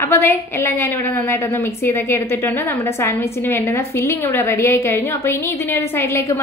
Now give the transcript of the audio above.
അപ്പോൾ അതെ, എല്ലാം ഞാനിവിടെ നന്നായിട്ടൊന്ന് മിക്സ് ചെയ്തൊക്കെ എടുത്തിട്ടുണ്ട്. നമ്മുടെ സാൻഡ്വിച്ചിന് വേണ്ടുന്ന ഫില്ലിംഗ് ഇവിടെ റെഡിയായി കഴിഞ്ഞു. അപ്പോൾ ഇനി ഇതിനെ ഒരു സൈഡിലേക്ക്